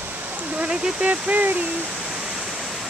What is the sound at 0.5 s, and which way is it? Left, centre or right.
Speech, centre.